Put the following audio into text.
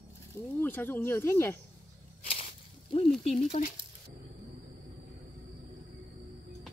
Ui, sao rụng nhiều thế nhỉ? Ui, mình tìm đi con này.